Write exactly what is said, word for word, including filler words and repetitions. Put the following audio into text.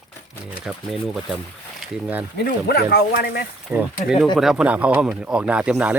นี่นะครับเมนูประจำทีมงาน เมนูหัวหน้าเผาว่าได้ไหม โอ้เมนูคนทำผู้หนาเผาเขาเหมือนออกหนาเต็มหนาเลย.